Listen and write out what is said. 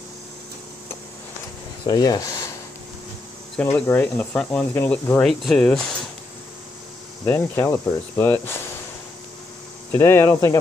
So yeah, it's gonna look great, and the front one's gonna look great too. Then calipers, but today I don't think I'm